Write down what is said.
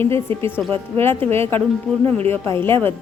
रेसिपीसोबत. वेळात वेळ काढून पूर्ण व्हिडिओ पाहिल्याबद्दल.